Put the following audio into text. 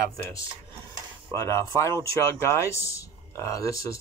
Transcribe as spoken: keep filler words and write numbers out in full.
Have this. But uh, final chug, guys. Uh, this is